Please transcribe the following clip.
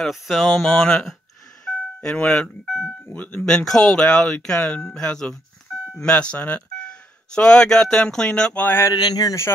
Had a film on it, and when it been cold out, it kind of has a mess in it. So I got them cleaned up while I had it in here in the shop.